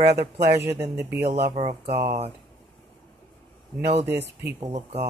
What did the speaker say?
Rather pleasure than to be a lover of God. Know this, people of God.